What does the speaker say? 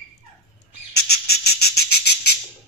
(no speech)